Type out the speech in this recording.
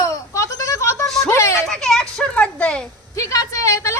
কত থেকে কতর মধ্যে? 0 থেকে 100-র মধ্যে। ঠিক আছে, তাহলে।